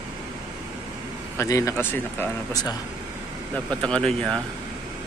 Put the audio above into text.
Kanina kasi nakaano pa sa dapat ang ano niya.